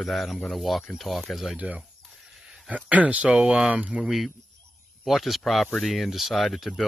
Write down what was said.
That I'm going to walk and talk as I do. So when we bought this property and decided to build